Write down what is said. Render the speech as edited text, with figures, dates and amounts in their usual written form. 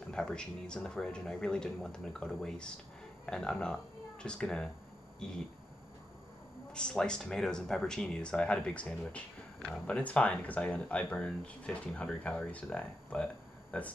and pepperoncinis in the fridge, and I really didn't want them to go to waste. And I'm not just gonna eat sliced tomatoes and pepperoncinis, so I had a big sandwich. But it's fine because I burned 1,500 calories today, but that's